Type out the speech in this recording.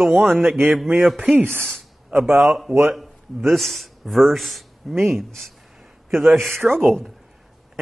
The one that gave me a peace about what this verse means, because I struggled.